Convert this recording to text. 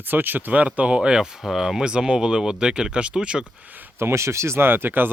504 F. Ми замовили от декілька штучок, тому що всі знають, яка